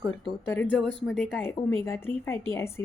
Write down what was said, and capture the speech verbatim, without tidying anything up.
करतो. तर जवसमध्ये काय omega three fatty acid.